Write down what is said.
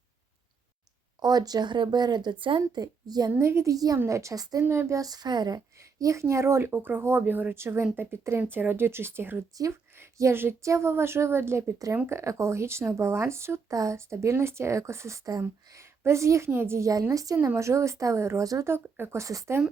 Отже, гриби-редуценти є невід'ємною частиною біосфери. Їхня роль у кругообігу речовин та підтримці родючості ґрунтів є життєво важливою для підтримки екологічного балансу та стабільності екосистем. Без їхньої діяльності неможливий сталий розвиток екосистем.